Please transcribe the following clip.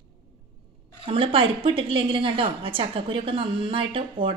നമ്മൾ പരിപ്പ് ഇട്ടിട്ടില്ലെങ്കിലും കണ്ടോ ആ ചക്കക്കുരുക്കെ നന്നായിട്ട്.